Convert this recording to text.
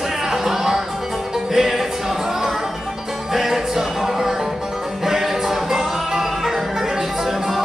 Hard, and it's a hard, and it's a hard, and it's a hard, and it's a hard.